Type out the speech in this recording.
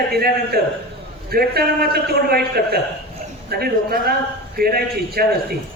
दिल्यानंतर फेडताना मात्र तोंड वाईट करतात आणि लोकांना फेडायची इच्छा नसते.